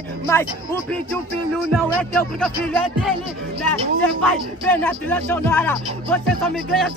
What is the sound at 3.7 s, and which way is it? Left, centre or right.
Speech, centre.